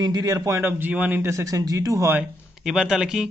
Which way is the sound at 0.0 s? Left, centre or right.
Right.